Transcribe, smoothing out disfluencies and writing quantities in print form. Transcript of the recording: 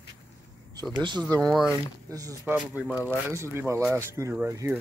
So this is the one, this is probably my last, this will be my last scooter right here.